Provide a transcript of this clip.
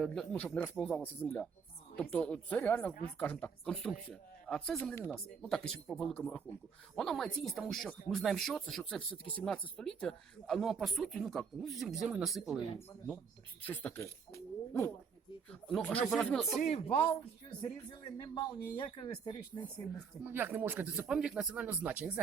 Ну, щоб не розповзалася земля. Тобто це реально, ну, скажімо так, конструкція. А це земляний насип. Ну так, якщо по великому рахунку. Вона має цінність, тому що ми знаємо, що це все-таки 17 століття, а ну а по суті, ну як, ну землю насипали, ну, щось таке. Ну, щоб ви розуміли, Цей вал, що зрізали, не мав ніякої історичної цінності. Ну як не можна сказати, це пам'ятник національного значення. Не знаю.